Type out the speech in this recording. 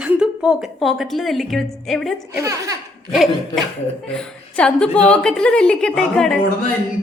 ചന്തു പോക്കറ്റിൽ നെല്ലിക്ക വെച്ച് എവിടെ ചന്തു പോക്കറ്റിൽ നെല്ലിക്കട്ടേക്കാണ്.